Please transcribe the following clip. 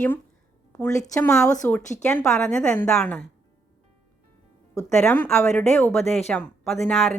പുളിച്ച മാവ് സൂക്ഷിക്കാൻ പറഞ്ഞതെന്താണ്? ഉത്തരം: അവരുടെ ഉപദേശം. 16.